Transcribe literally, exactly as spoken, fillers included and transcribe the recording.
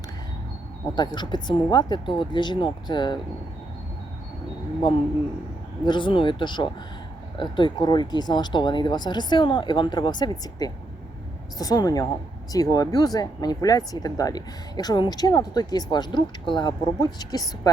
Отак, якщо підсумувати, то для жінок це вам резонує те, що той король якийсь налаштований до вас агресивно, і вам треба все відсікти стосовно нього. Всі його аб'юзи, маніпуляції і так далі. Якщо ви мужчина, то той якийсь ваш друг, чи колега по роботі, чи якийсь суперник.